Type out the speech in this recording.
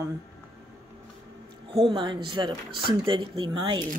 Hormones that are synthetically made.